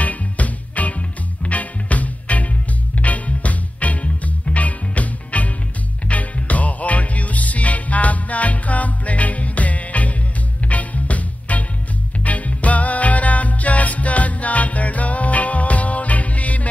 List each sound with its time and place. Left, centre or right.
0.0 s music: left